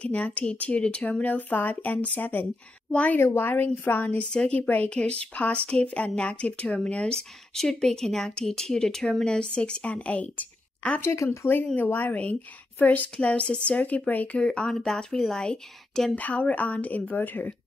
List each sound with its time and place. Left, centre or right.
0.0 s speech: left
3.2 s a woman's voice: left
4.2 s speech: centre
4.6 s speech: left
7.5 s speech: centre; by 11.0 s left
11.0 s speech: left
11.2 s a woman's voice: left
14.9 s speech: centre
16.2 s speech: left